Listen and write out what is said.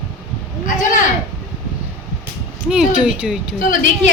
আছো না? চলো দেখি।